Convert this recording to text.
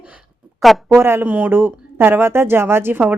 కర్పూరాలు 3, తర్వాత జవాజీ పౌడర్.